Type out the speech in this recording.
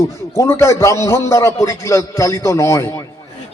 কোনোটাই ব্রাহ্মণ দ্বারা পরিচালিত নয়।